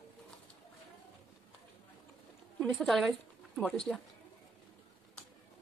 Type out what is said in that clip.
Mix अचार है guys, बहुत टेस्टी है।